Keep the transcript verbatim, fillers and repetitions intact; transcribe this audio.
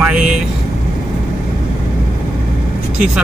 ไป ที่